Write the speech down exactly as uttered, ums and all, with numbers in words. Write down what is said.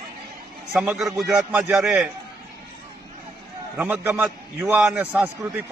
સમગ્ર ગુજરાતમાં જ્યારે રમતગમત, યુવા અને સાંસ્કૃતિક.